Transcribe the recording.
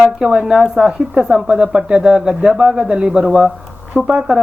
ವಾಕ್ಯವನ್ನ ಸಾಹಿತ್ಯ ಸಂಪದ ಪಠ್ಯದ ಗದ್ಯ ಭಾಗದಲ್ಲಿ ಬರುವ ಕೃಪಾಕರ.